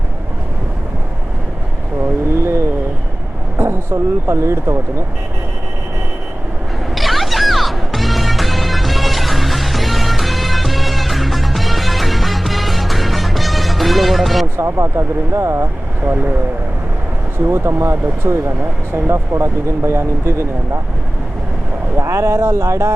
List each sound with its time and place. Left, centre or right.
2.4 s vehicle: right
3.6 s speech: right
6.9 s music: centre
14.5 s speech: right
17.3 s speech: right
21.9 s speech: right